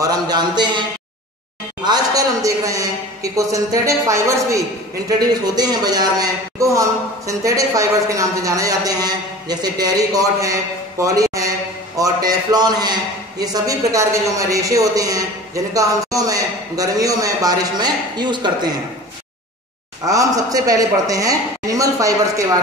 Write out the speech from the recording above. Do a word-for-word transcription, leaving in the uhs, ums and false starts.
और हम जानते हैं आजकल हम देख रहे हैं कि कुछ सिंथेटिक फाइबर्स भी इंट्रोड्यूस होते हैं बाजार में, इनको हम सिंथेटिक फाइबर्स के नाम से जाने जाते हैं, जैसे टेरिकॉट है, पॉली है और टेफ्लॉन है। ये सभी प्रकार के जो हमारे रेशे होते हैं जिनका हम में, गर्मियों में, बारिश में यूज़ करते हैं। अब हम सबसे पहले पढ़ते हैं एनिमल फाइबर्स के बारे।